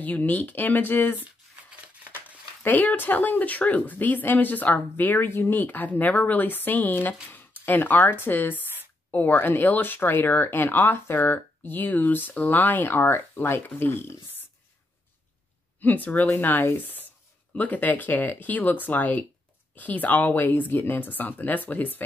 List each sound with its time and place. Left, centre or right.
0.0 s speech: left
1.7 s a sound: right
2.6 s speech: left
15.8 s speech: left